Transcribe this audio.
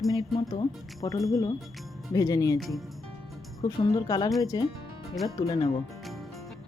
Minute মতো পটলগুলো ভেজে নিয়েছি, খুব সুন্দর কালার হয়েছে। এবার তুলে নেব।